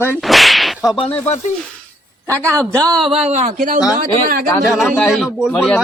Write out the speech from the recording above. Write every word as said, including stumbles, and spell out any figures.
થઈ ખબર નહીં પડતી. કાકા સમજાવો વાહ વાહ કે આવું ના હોય તમારે આગળ એ, બોલ બોલ. મર્યાદા.